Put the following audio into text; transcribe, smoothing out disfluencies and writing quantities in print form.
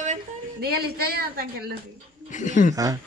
Dígale usted, Jonathan, que lo Ah.